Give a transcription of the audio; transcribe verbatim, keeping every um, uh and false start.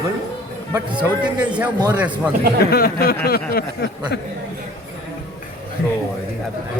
But South Indians have more responsibility. So.